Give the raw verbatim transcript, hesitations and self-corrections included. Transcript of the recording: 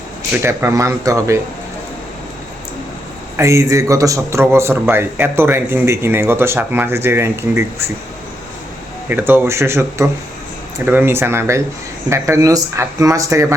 এটা আপনার মানতে হবে। এই যে গত সতেরো বছর ভাই এত র্যাঙ্কিং দেখি নাই, গত সাত মাসে যে র্যাঙ্কিং দেখছি, এটা তো অবশ্যই সত্য, এটা তো মিশা না ভাই। ডাক্তার ইউনূস আট মাস থেকে।